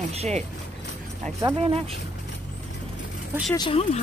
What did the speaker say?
Shit. Like, stop being extra. But shit, I'm